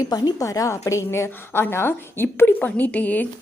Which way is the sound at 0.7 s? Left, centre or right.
Left.